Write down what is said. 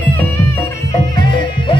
(no speech)